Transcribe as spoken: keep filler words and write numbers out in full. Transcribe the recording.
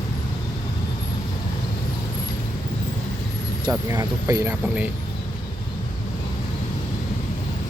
จัดงานทุกปีนะครับตรงนี้